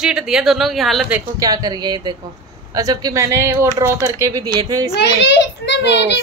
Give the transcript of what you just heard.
Sheet दिया, दोनों की हालत देखो क्या करी है ये देखो। और जबकि मैंने वो ड्रॉ करके भी दिए थे इसमें। वो।